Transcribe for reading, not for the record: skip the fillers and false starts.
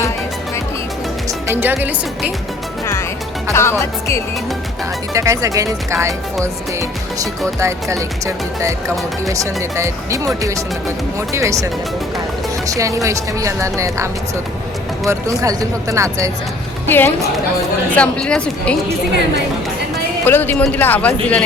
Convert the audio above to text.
मैं ठीक हूँ. एन्जॉय केली सुट्टी? नाही. आता कामच केली. हा, तिथं काय सगळ्यांनीच काय फर्स्ट डे शिकवतायत का लेक्चर देत आहेत का मोटिवेशन देत आहेत? डिमोटिवेशन नको, मोटिवेशन नको. काय अक्षय आणि वैष्णवी येणार नाहीत, आम्हीच होत. वरतून खालतून फक्त नाचायचं. ठीक आहे, संपली ना सुट्टी? बोलत होती म्हणून तिला आवाज दिला नाही.